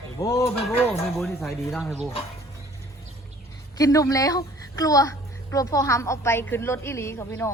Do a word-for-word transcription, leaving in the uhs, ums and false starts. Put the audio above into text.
แม่โบแม่โบแม่โบนิสัยดีนะแม่โบ กินนมแล้ว กลัว กลัวพ่อหำเอาไปขึ้นรถอีหลีค่ะพี่น้อง